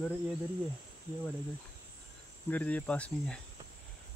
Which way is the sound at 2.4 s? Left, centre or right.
Centre.